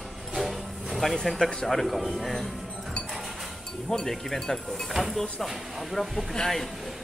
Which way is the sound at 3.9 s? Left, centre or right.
Centre.